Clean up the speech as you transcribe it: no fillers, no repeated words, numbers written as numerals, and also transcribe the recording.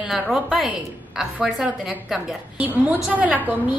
En la ropa y a fuerza lo tenía que cambiar. Y mucha de la comida.